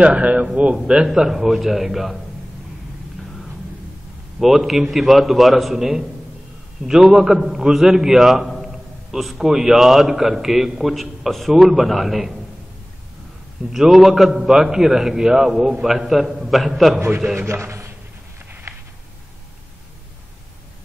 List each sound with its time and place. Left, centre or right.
0.0 s a man's voice: right; by 2.2 s centre
4.4 s a man's voice: centre
13.7 s a man's voice: centre
17.5 s a man's voice: right
18.5 s a sound: right